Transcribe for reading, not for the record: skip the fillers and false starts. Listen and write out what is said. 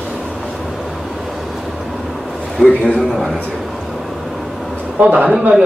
왜 개인 상담 안 하세요? 나는 말이야.